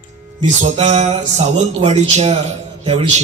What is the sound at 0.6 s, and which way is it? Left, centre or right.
A man's voice, right.